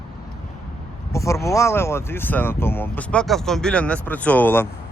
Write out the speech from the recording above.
Пофарбували, от, і все на тому. Безпека автомобіля не спрацьовувала.